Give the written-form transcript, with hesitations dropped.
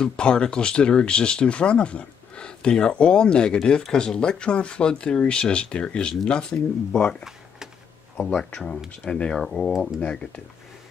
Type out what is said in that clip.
The particles that exist in front of them. They are all negative because electron flood theory says there is nothing but electrons, and they are all negative.